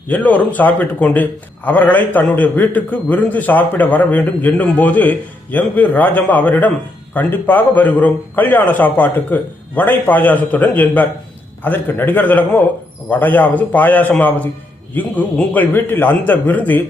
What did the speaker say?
எல்லோரும் சாப்பிட்டு கொண்டு அவர்களை தன்னுடைய வீட்டுக்கு விருந்து சாப்பிட வர வேண்டும் என்னும் போது MV Rajamma அவரிடம் கண்டிப்பாக வருகிறோம் கல்யாண சாப்பாட்டுக்கு வடை பாயாசத்துடன் என்பர். அதற்கு நடிகர் திலகமோ வடையாவது பாயாசமாவது, இங்கு உங்கள் வீட்டில் அந்த விருந்து.